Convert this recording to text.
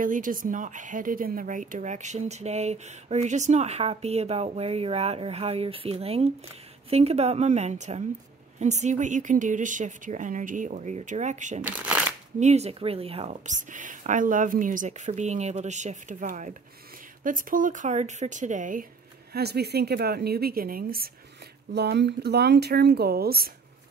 Really just not headed in the right direction today, or you're just not happy about where you're at or how you're feeling, think about momentum and see what you can do to shift your energy or your direction. Music really helps. I love music for being able to shift a vibe. Let's pull a card for today as we think about new beginnings, long-term goals.